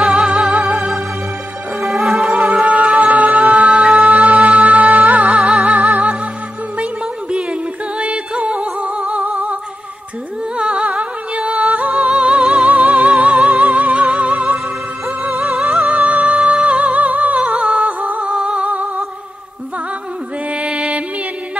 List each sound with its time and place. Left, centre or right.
0.1 s music: centre
1.8 s music: centre
2.3 s music: right
5.4 s music: centre
6.8 s music: right
10.6 s music: centre
12.6 s music: right
15.3 s music: centre
15.9 s music: right
20.5 s music: right